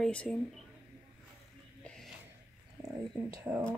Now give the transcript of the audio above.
Racing. Yeah, you can tell.